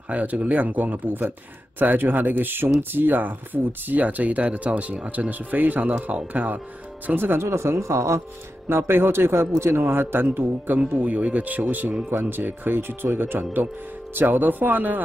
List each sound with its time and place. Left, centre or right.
0.1 s speech: right
7.2 s a man's voice: right
10.2 s speech: right
11.0 s speech: right
12.1 s speech: right